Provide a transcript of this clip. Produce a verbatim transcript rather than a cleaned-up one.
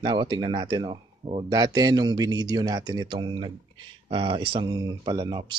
Now, oh, tingnan natin, oh. O, dati nung binidyo natin itong nag, uh, isang Phalaenopsis.